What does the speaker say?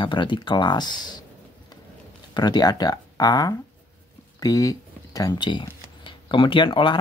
Berarti kelas, berarti ada A, B, dan C. Kemudian